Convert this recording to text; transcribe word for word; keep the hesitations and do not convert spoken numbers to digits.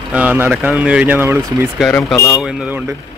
നടക്കാൻ നിന്ന് കഴിഞ്ഞാൽ നമ്മൾ സുബഹിസ്കാരം ഖളാവും എന്നതുകൊണ്ട്.